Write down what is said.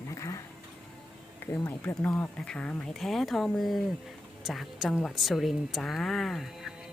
นะคะ คือไหมเปลือกนอกนะคะ ไหมแท้ทอมือจากจังหวัดสุรินทร์จ้า